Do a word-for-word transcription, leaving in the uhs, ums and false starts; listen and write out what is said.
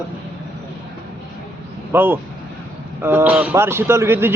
भाऊ, अं, बार्शी तालुक्यातली.